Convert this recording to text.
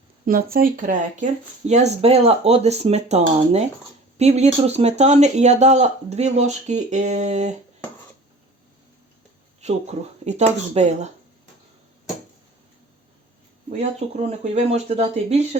На цей крекер я збила оде сметани, пів літру сметани, і я дала 2 ложки цукру. І так збила. Бо я цукру не хочу. Ви можете дати і більше.